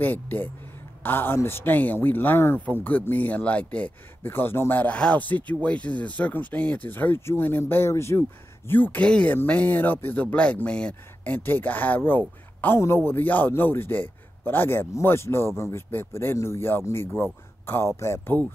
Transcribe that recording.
That. I understand. We learn from good men like that, because no matter how situations and circumstances hurt you and embarrass you, you can man up as a black man and take a high road. I don't know whether y'all noticed that, but I got much love and respect for that New York Negro called Papoose.